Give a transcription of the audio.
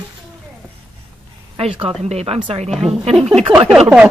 I just called him babe. I'm sorry, Danny. I didn't mean to call you little brother.